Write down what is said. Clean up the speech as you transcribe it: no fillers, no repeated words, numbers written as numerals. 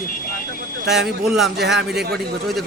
তাই আমি বললাম যে হ্যাঁ আমি রেকর্ডিং করছি। ওই দেখুন।